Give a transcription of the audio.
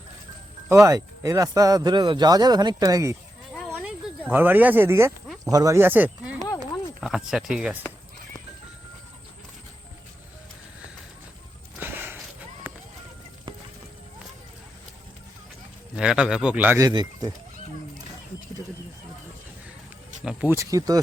ও ভাই, এই রাস্তা ধরে যাওয়া যাবে খানিকটা নাকি? ঘর বাড়ি আছে এদিকে? ঘর বাড়ি আছে? আচ্ছা ঠিক আছে। জায়গাটা ব্যাপক লাগছে দেখতে। না, পুচকি তো।